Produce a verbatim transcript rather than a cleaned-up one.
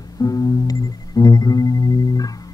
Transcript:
(no speech)